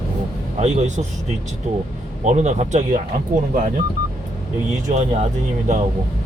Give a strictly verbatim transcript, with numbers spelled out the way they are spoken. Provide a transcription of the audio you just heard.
뭐 아이가 있었을 수도 있지. 또 어느 날 갑자기 안고 오는 거 아니야? 여기 이주환이 아드님이다 하고.